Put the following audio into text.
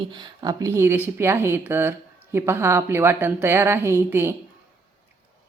आपली ही रेसिपी आहे. तर हे पहा, आपले वाटण तयार आहे इथे.